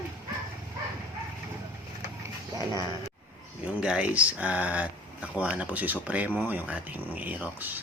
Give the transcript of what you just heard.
Wala na. Yung guys, at nakuha na po si Supremo, yung ating Aerox.